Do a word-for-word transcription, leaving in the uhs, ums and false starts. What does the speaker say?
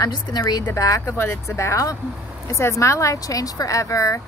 I'm just gonna read the back of what it's about. It says, my life changed forever.